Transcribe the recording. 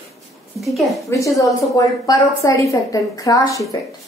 ठीक है, which is also called peroxide effect and Kharasch effect.